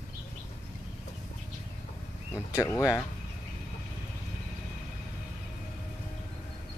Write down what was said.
Muốn chợ quá à.